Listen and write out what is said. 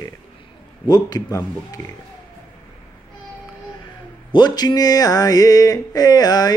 Wokibamboke. Wochine aye, e aye.